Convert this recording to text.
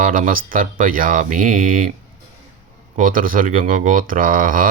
நமஸ்தர்ப்பயாமி. கோத்திர சொல்லிக்கோங்க. கோத்ராஹ.